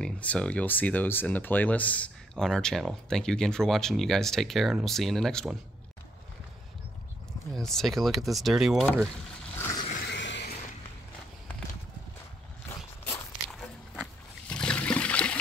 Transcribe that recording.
So you'll see those in the playlists on our channel. Thank you again for watching. You guys take care, and we'll see you in the next one. Let's take a look at this dirty water.